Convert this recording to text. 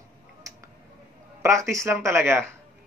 Practice lang talaga.